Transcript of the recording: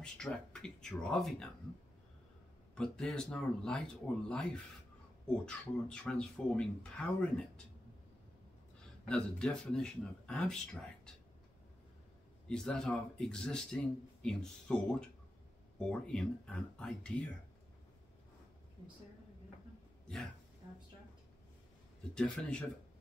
Abstract picture of him, but there's no light or life or transforming power in it. Now, the definition of abstract is that of existing in thought or in an idea. Can you say that again? Yeah. Abstract? The definition of